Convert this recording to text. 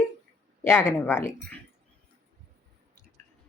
యాగనివ్వాలి.